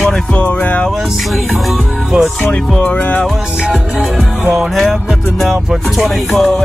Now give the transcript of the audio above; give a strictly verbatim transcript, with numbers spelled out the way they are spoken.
twenty-four hours. For twenty-four hours. Won't have nothing on for twenty-four.